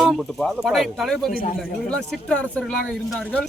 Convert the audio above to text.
படை தளபதி இல்லை, இவர்களெல்லாம் சிற்றரசர்களாக இருந்தார்கள்.